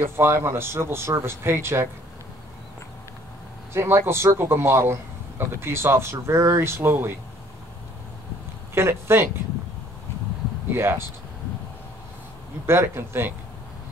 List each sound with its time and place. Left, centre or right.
0.0 s speech: right
3.7 s speech: right
8.7 s speech: right
10.7 s speech: right
12.6 s speech: right